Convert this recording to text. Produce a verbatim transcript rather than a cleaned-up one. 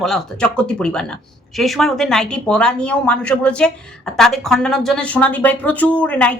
বলা হতো, চক্রবর্তী পরিবার না। সেই সময় ওদের নাইটি পরা নিয়েও মানুষে বলেছে, আর তাদের খণ্ডানোর জন্য সোনাদি ভাই প্রচুর নাইটি।